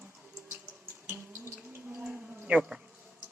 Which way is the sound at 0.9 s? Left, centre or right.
Right.